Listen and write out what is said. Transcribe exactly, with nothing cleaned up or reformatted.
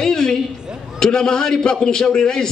Hivi tuna mahali pa kumshauri rais.